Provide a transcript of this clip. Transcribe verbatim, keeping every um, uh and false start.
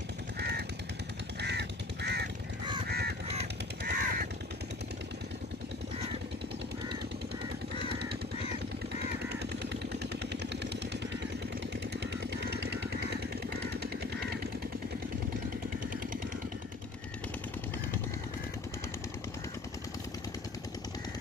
(no speech)